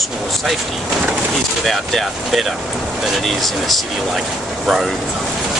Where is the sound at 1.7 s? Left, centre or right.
Centre.